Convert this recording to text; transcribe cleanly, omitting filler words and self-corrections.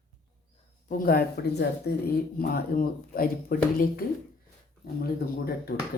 ഉപ്പും കായപ്പൊടിയും ചേർത്ത് ഈ അരിപ്പൊടിയിലേക്ക് നമ്മളിതും കൂടെ ഇട്ട് കൊടുക്കുക.